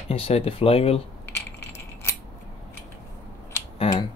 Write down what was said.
Inside the flywheel and